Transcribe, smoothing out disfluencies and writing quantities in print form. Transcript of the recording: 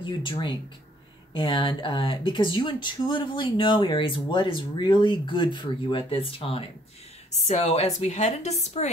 You drink. And because you intuitively know, Aries, what is really good for you at this time. So as we head into spring,